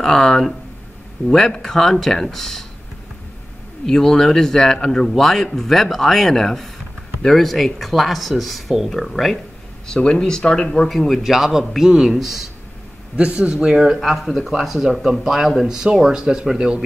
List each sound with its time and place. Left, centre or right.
0.0 s speech: centre
3.8 s speech: centre
9.8 s speech: centre
11.1 s speech: centre
13.1 s speech: right